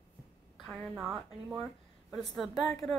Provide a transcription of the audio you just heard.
Kind of not anymore. But it's the back of the